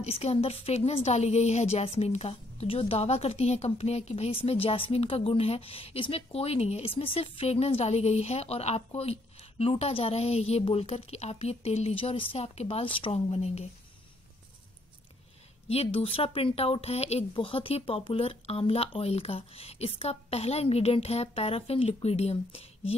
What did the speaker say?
इसके अंदर फ्रेगनेंस डाली गई है जैस्मिन का। तो जो दावा करती हैं कंपनियां कि भाई इसमें जैस्मिन का गुण है, इसमें कोई नहीं है, इसमें सिर्फ फ्रेगनेंस डाली गई है और आपको लूटा जा रहा है ये बोलकर कि आप ये तेल लीजिए और इससे आपके बाल स्ट्रांग बनेंगे। ये दूसरा प्रिंट आउट है एक बहुत ही पॉपुलर आंवला ऑयल का। इसका पहला इंग्रेडिएंट है पैराफिन लिक्विडियम। ये